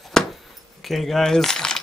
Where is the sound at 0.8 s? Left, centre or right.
Centre.